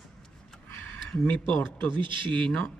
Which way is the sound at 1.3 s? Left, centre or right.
Left.